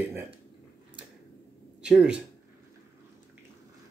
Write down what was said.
It. Cheers.